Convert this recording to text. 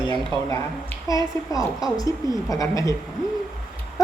ຍັງເຂົ້ານາ 89 90 ปี พากันมาเฮ็ด